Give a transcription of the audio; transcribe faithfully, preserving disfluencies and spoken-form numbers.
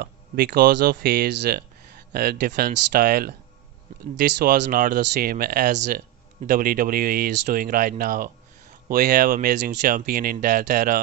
Because of his uh, defense style, this was not the same as W W E is doing right now. We have amazing champion in that era.